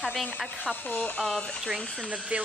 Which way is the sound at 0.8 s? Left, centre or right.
Left.